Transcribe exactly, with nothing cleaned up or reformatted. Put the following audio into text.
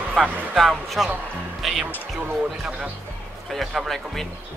ฝากติดตามช่อง ไอ เอ็ม โจโลนะครับ ใครอยากทำอะไรก็เม้น